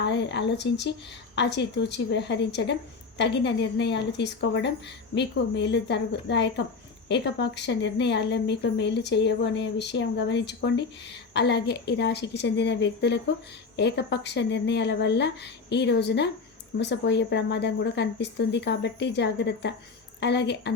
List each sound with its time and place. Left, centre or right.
0.0 s a woman's voice: left